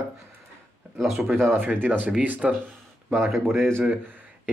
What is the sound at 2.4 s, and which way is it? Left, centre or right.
Speech, centre.